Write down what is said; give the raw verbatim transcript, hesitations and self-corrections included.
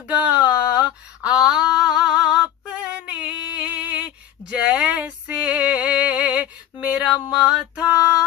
आपने जैसे मेरा माथा।